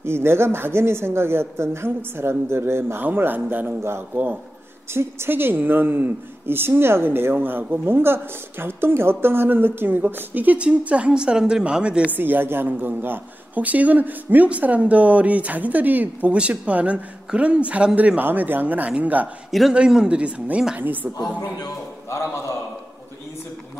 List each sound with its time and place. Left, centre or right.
0.0 s a woman's voice: right
4.9 s a woman's voice: right; by 12.2 s centre
12.2 s speech: right
21.2 s speech: left